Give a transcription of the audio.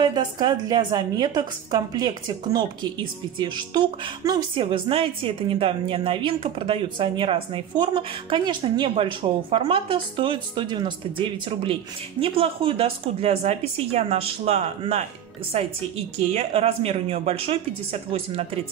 Доска для заметок, в комплекте кнопки из 5 штук. Ну, все вы знаете, это недавняя новинка, продаются они разной формы. Конечно, небольшого формата, стоит 199 рублей. Неплохую доску для записи я нашла на сайте IKEA. Размер у нее большой, 58 на 30.